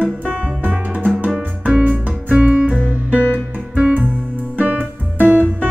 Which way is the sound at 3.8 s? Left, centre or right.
Right.